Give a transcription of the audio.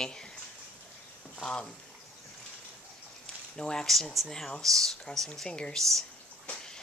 No accidents in the house, crossing fingers.